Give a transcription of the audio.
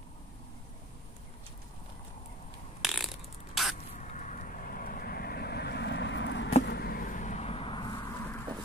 (no speech)